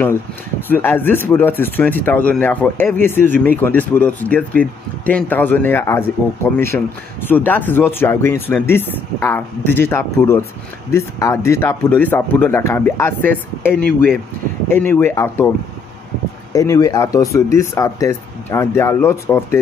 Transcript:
So as this product is 20,000 naira, for every sales you make on this product, you get paid 10,000 naira as a commission. So that is what you are going to learn. These are digital products. These are digital products. These are products that can be accessed anywhere, anywhere at all, anywhere at all. So these are tests, and there are lots of tests.